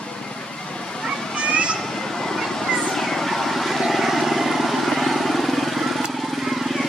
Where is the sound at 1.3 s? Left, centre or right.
Right.